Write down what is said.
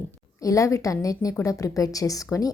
ఇలా వీటన్నిటిని కూడా ప్రిపేర్ చేసుకొని.